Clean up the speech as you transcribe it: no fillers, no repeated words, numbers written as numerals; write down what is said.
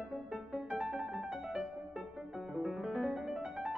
(no speech)